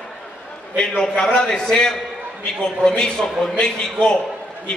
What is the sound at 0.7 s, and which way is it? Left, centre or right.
A man's voice, left.